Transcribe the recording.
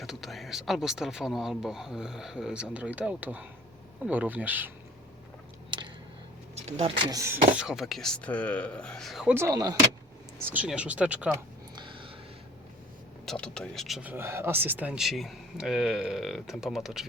Tutaj jest albo z telefonu, albo z Android Auto, albo również standardnie schowek jest chłodzony. Skrzynia szósteczka. Co tutaj jeszcze? Asystenci. Tempomat oczywiście.